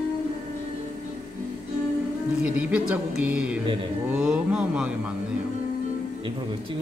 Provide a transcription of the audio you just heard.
이게 리벳 자국이 네네. 어마어마하게 많네요. 일부러 그 찍은.